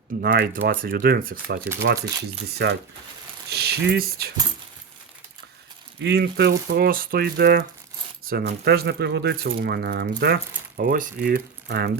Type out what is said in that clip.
Навіть 2011, кстати, 2066. Intel просто йде. Це нам теж не пригодиться, у мене AMD. А ось і AMD.